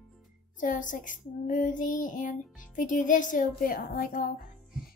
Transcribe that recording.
So it's like smoothie, and if we do this, it'll be like all.